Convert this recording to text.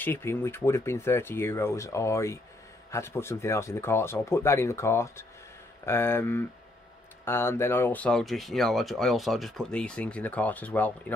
Shipping, which would have been €30, I had to put something else in the cart, so I put that in the cart. And then I also just, you know, I also just put these things in the cart as well.